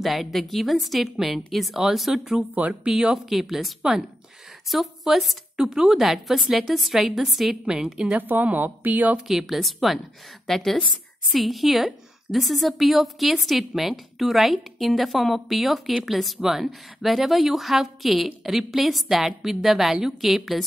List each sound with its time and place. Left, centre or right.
0.0 s a woman's voice: centre
5.9 s a woman's voice: centre
8.2 s speech: right
9.3 s a woman's voice: centre